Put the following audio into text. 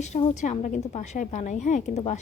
হচ্ছে আমরা কিন্তু বাসায় বানাই, হ্যাঁ, কিন্তু।